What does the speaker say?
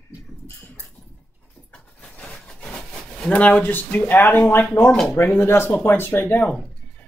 And then I would just do adding like normal, bringing the decimal point straight down.